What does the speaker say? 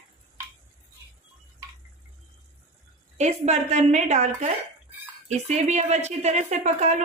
इस बर्तन में डालकर इसे भी अब अच्छी तरह से पका लूँ।